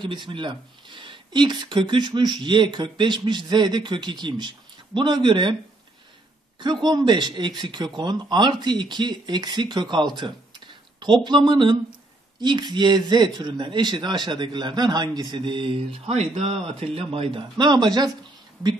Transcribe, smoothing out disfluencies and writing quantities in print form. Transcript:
Bismillah. X kök 3'müş, Y kök 5'miş, Z de kök 2'ymiş. Buna göre kök 15 eksi kök 10 artı 2 eksi kök 6 toplamının X, Y, Z türünden eşiti aşağıdakilerden hangisidir? Hayda Atilla mayda. Ne yapacağız?